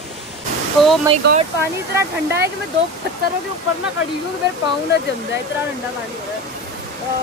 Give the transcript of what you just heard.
Oh my God, पानी इतना ठंडा है कि मैं दो पत्थरों के ऊपर ना खड़ी हूँ, मेरे पाँव ना जम जाए, इतना ठंडा पानी हो रहा है।